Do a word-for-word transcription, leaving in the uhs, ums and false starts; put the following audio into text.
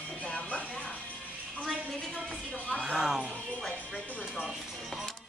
Them. Yeah. I'm like, maybe they'll just eat a hot dog and Wow. be full like regular dogs do.